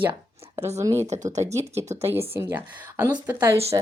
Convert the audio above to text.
Розумієте, тут дітки, тут є сім'я. А ну спитаю ще.